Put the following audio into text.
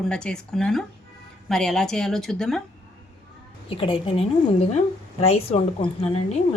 చేసుకున్నాను. మరి ఎలా చేయాలో చూద్దామా? ఇక్కడైతే నేను ముందుగా రైస్ వండుకుంటున్నానండి.